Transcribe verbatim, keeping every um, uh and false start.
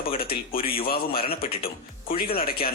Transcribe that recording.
അപകടത്തിൽ ഒരു യുവാവ് മരണപ്പെട്ടിട്ടും കുഴികൾ അടയ്ക്കാൻ.